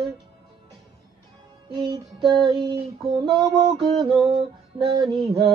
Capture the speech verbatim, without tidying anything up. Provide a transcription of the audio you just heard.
一体この僕の何が。